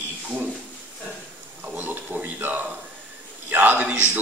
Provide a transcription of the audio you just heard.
A on odpovídá, já když jdu